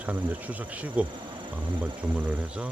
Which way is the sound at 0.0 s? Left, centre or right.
Centre.